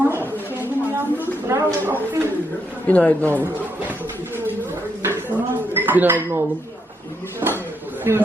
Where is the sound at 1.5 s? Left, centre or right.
Right.